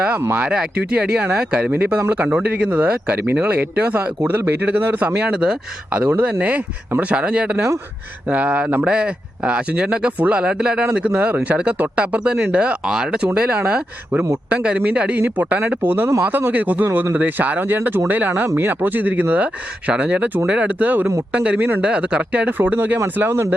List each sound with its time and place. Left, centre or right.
0.3 s speech: centre
7.5 s speech: right
8.3 s speech: centre; by 23.6 s right